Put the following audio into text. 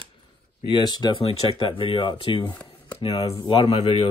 You guys should definitely check that video out too. You know, a lot of my videos